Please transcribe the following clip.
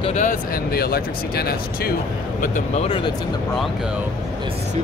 Does, and the electric C10 has two, but the motor that's in the Bronco is